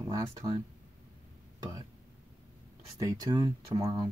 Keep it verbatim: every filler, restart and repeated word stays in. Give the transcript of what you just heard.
Last time, but stay tuned. Tomorrow I'm